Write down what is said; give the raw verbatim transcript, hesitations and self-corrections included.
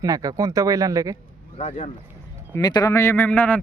नाका कोणतं बैल आणलं काय? राजांना. मित्रांनो, एम एम नाना.